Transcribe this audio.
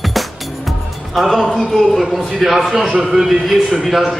Avant toute autre considération, je veux dédier ce village du